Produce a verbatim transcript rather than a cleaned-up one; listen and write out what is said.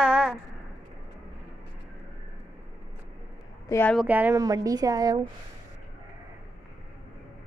तो यार वो कह रहे हैं मैं मंडी से आया हूँ।